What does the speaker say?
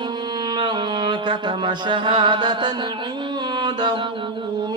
ممن كتم شهادة عنده.